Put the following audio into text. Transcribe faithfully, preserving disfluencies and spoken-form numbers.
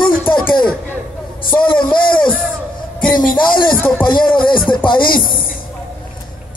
Resulta que son los meros criminales, compañeros de este país.